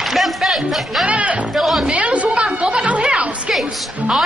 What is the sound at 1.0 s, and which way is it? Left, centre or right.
Speech, right.